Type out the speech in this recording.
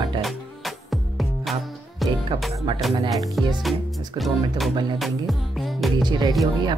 मटर। आप 1 कप मटर मैंने ऐड की है इसमें। इसको 2 मिनट तक उबलने देंगे। ये लीजिए रेडी हो गई। आप।